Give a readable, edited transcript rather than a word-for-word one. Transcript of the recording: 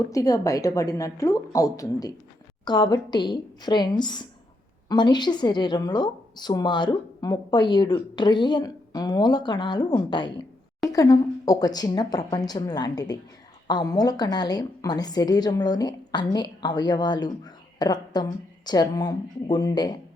పూర్తిగా బయటపడినట్లు అవుతుంది. కాబట్టి ఫ్రెండ్స్, మనిషి శరీరంలో సుమారు 37 ట్రిలియన్ మూలకణాలు ఉంటాయి. ప్రతి కణం ఒక చిన్న ప్రపంచం లాంటిది. ఆ మూలకణాలే మన శరీరంలోని అన్ని అవయవాలు, రక్తం, చర్మం, గుండె.